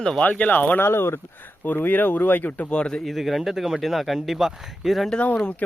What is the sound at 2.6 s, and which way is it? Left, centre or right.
Speech, left.